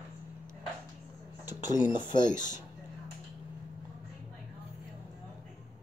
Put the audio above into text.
to clean the face.